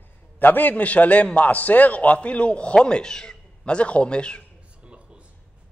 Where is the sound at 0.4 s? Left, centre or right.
Left; by 4.5 s centre.